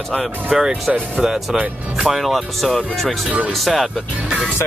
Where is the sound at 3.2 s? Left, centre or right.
Right.